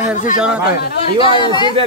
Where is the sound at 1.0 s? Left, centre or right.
Centre.